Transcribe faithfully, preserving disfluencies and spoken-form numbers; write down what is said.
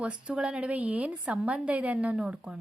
ವಸ್ತುಗಳ ನಡುವೆ ಏನು ಸಂಬಂಧ ಇದೆ ಅನ್ನೋ ನೋಡಿಕೊಂಡು.